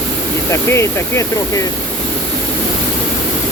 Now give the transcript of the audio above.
І таке, і таке трохи.